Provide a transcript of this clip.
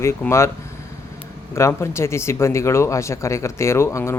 ರವಿಕುಮಾರ್, ಗ್ರಾಮ ಪಂಚಾಯಿತಿ ಸಿಬ್ಬಂದಿಗಳು, ಆಶಾ ಕಾರ್ಯಕರ್ತೆಯರು, ಅಂಗನವಾಡಿ.